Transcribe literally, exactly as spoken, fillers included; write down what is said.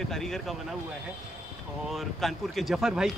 कारीगर का बना हुआ है और कानपुर के जफर भाई।